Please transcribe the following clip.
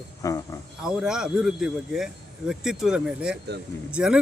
ಹಾಂ ಹಾಂ ಅವರ ಅಭಿವೃದ್ಧಿ ಬಗ್ಗೆ, ವ್ಯಕ್ತಿತ್ವದ ಮೇಲೆ ಜನ.